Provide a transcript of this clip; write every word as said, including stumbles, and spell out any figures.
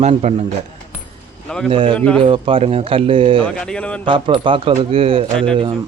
Comment பண்ணுங்கள். இந்த video பாருங்கள். கல் பார்ப்ப பார்க்குறதுக்கு அது.